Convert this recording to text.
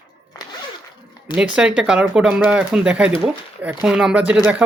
Next আরেকটা colour code আমরা এখন দেখাই দেবো। এখন আমরা যেটা দেখাবো।